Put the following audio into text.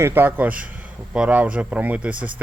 І також пора вже промити систему.